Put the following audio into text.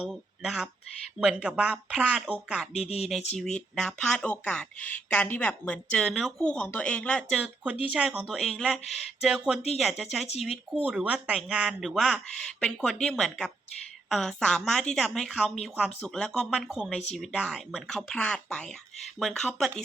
นะคะเหมือนกับว่าพลาดโอกาสดีๆ ในชีวิตนะพลาดโอกาสการที่แบบเหมือนเจอเนื้อคู่ของตัวเอง และเจอคนที่ใช่ของตัวเอง และเจอคนที่อยากจะใช้ชีวิตคู่หรือว่าแต่งงานหรือว่าเป็นคนที่เหมือนกับสามารถที่ทำให้เขามีความสุขและก็มั่นคงในชีวิตได้ เหมือนเขาพลาดไปอ่ะเหมือนเขาปฏิ